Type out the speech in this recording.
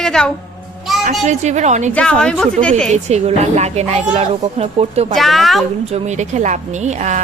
যাও। আসলে জিভের অনেক অনেক ছোট হয়ে গেছে, এগুলো আর লাগে না, এগুলো আর ও কখনো পড়তেও পারবে না, তো এগুলো জমিয়ে রেখে লাভ নেই।